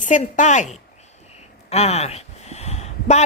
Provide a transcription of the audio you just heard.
เส้นใต้ บ้าน